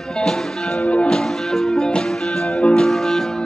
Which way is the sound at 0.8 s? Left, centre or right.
Left.